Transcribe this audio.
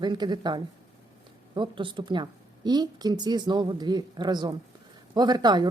Деталі, тобто ступня. І в кінці знову дві разом. Повертаю.